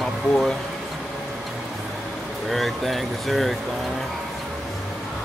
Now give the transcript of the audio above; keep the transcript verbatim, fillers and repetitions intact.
My boy. Everything is everything.